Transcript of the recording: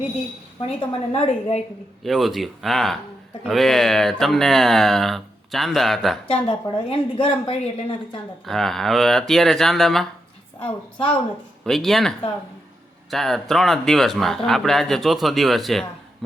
લીધી, પણ એ તો મને નડી ગાંઠની. એવું થયું. હા, હવે તમને ચાંદા હતા? ચાંદા પડે, એને ગરમ પડી એટલે એનાથી ચાંદા થયા. હા, હવે અત્યારે ચાંદામાં? સાવ સાવ નથી. વહી ગયા ને? સાવ. 3 જ દિવસમાં. આપણે આજે ચોથો દિવસ છે. હા.